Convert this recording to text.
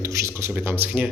To wszystko sobie tam schnie.